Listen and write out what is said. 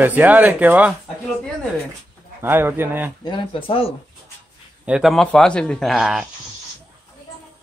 Especiales que va. Aquí lo tiene, ve. Ah, lo tiene ya. Ya han empezado. Está más fácil.